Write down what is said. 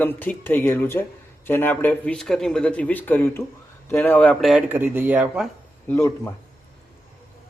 એકદમ થીક થઈ ગયેલું છે, જેને આપણે વિસ્કરની મદદથી વિસ્ક કર્યું હતું, તો એને હવે આપણે એડ કરી દઈએ આપણા લોટમાં.